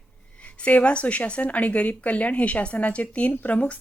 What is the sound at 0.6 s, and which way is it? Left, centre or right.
Speech, left.